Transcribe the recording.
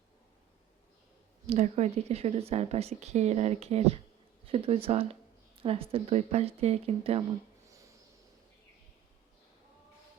দেখো এদিকে শুধু চারপাশে খের আর খের, শুধু জল, রাস্তার দুই পাশ দিয়ে কিন্তু এমন।